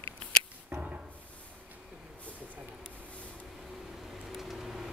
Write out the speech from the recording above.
火车站啊。